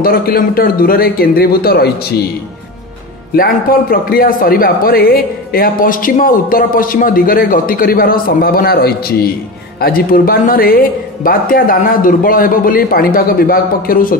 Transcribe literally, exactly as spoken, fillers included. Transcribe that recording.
ପନ୍ଦର କିଲୋମିଟର ଦୂରରେ କେନ୍ଦ୍ରୀଭୂତ ରହିଛି। ଲ୍ୟାଣ୍ଡଫଲ୍ ପ୍ରକ୍ରିୟା ସରିବା ପରେ ଏହା ପଶ୍ଚିମ ଉତ୍ତର ପଶ୍ଚିମ ଦିଗରେ ଗତି କରିବାର ସମ୍ଭାବନା ରହିଛି। ଆଜି ପୂର୍ବାହ୍ନରେ ବାତ୍ୟା ଦାନା ଦୁର୍ବଳ ହେବ ବୋଲି ପାଣିପାଗ ବିଭାଗ ପକ୍ଷରୁ।